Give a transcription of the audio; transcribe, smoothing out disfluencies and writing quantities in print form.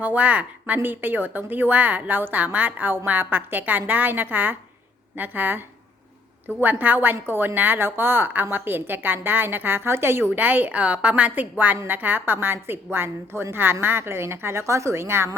ราะว่ามันมีประโยชน์ตรงที่ว่าเราสามารถเอามาปักแจกันได้นะคะ ทุกวันพระวันโกนนะเราก็เอามาเปลี่ยนแจกันได้นะคะเขาจะอยู่ได้ประมาณ 10 วันนะคะ ประมาณ 10 วันทนทานมากเลยนะคะ แล้วก็สวยงาม